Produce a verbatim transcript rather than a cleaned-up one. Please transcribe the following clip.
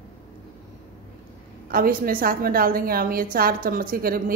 अब इसमें साथ में डाल देंगे हम ये चार चम्मच के करीब।